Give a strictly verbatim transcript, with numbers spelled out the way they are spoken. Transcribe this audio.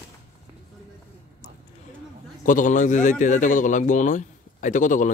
কতক্ষণ লাগছে যাইতে? যাইতে কতক্ষণ লাগবো মনে হয়? আইতে কতক্ষণ?